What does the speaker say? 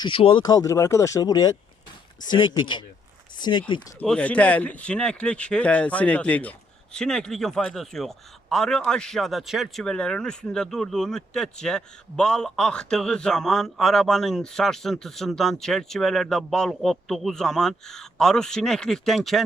Şu çuvalı kaldırıp arkadaşlar buraya sineklik. Sineklik, O tel, sineklik hiç tel, sineklik. faydası yok. Sineklikin faydası yok. Arı aşağıda çerçevelerin üstünde durduğu müddetçe bal aktığı zaman, arabanın sarsıntısından çerçevelerde bal koptuğu zaman arı sineklikten.